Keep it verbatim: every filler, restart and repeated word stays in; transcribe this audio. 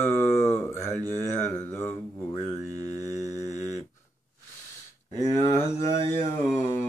Halyeyhanadobkuwici. Inahdayo.